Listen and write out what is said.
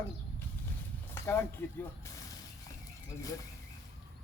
กำลังคิดอยู่ ว่าสิเฮ็ด